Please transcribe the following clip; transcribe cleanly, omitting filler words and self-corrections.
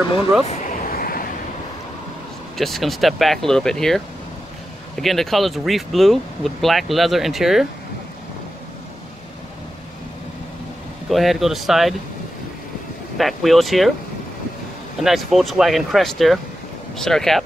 Moonroof. Just gonna step back a little bit here. Again, the color is reef blue with black leather interior. Go ahead and go to side. Back wheels here. A nice Volkswagen crest there. Center cap.